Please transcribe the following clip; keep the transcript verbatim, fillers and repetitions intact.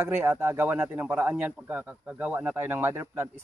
At uh, gawa natin ng paraan yan pagkagawa na tayo ng mother plant.